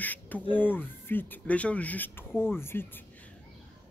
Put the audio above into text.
Trop vite. Les gens jugent trop vite.